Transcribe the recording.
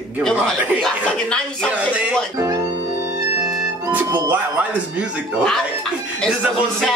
Give him 100. You got fucking 90 something. What? But why this music though? Like, this is supposed to be.